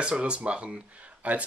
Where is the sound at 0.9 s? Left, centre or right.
Right.